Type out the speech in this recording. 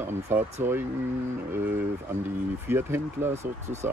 An Fahrzeugen, an die Fiat-Händler sozusagen.